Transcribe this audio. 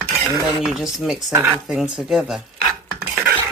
And then you just mix everything together.